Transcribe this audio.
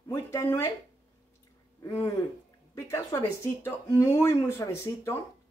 Muy tenue. Pica suavecito, muy, muy suavecito.